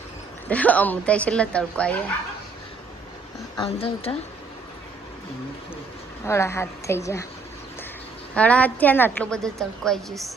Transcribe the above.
અમુક થાય છે એટલે તડકો આવી. આમ તો ઉઠા, હળા હાથ થઈ જા, હળા હાથ થયા ને આટલો બધો તડકો આવી જશે.